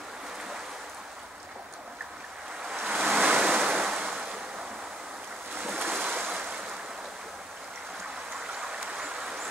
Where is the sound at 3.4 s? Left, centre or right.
Centre.